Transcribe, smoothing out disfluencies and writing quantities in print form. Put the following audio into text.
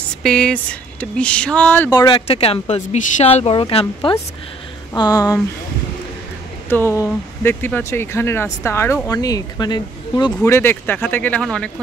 Space. এটা বিশাল বড় একটা ক্যাম্পাস, বিশাল বড় ক্যাম্পাস। তো দেখতে পাচ্ছ এখানে রাস্তা আরও অনেক, মানে পুরো ঘুরে দেখাতে গেলে এখন অনেকক্ষণ।